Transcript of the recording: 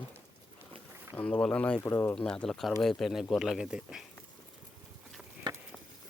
అందువలన ఇప్పుడు మేతలు కరువు అయిపోయినాయి గొర్రెలకైతే.